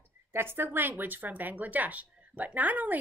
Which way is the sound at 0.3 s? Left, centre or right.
Right.